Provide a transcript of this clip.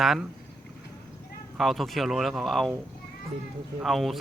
ชั้น เขาเอาถั่วเขียวโรยแล้วเขาเอา ดิน เอา